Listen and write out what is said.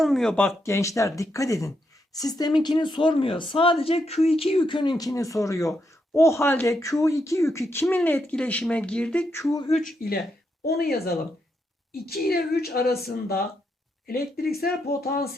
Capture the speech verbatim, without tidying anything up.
Sormuyor bak gençler, dikkat edin. Sisteminkini sormuyor. Sadece Q iki yükününkini soruyor. O halde Q iki yükü kiminle etkileşime girdi? Q üç ile. Onu yazalım. iki ile üç arasında elektriksel potansiyel